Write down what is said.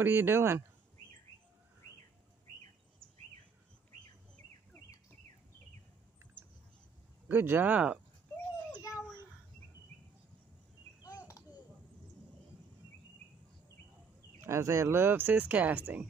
What are you doing? Good job. Isaiah loves his casting.